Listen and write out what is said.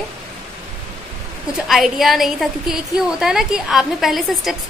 कुछ आइडिया नहीं था, क्योंकि एक ही होता है ना कि आपने पहले से स्टेप्स।